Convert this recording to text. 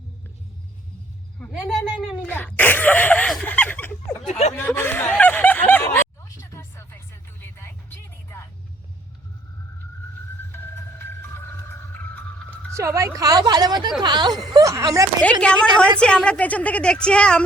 সবাই খাও, ভালো মতো খাও। আমরা কেমন হয়েছে আমরা পেছন থেকে দেখছি। হ্যাঁ।